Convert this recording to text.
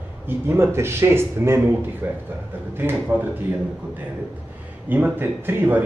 I imate 6 nenultih vektora. Dakle, 3 na kvadrat je jednako 9. Imate tri